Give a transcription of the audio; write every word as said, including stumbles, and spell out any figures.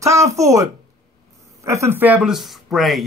Tom Ford, effing fabulous spray.